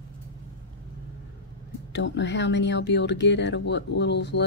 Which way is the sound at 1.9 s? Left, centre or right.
Left.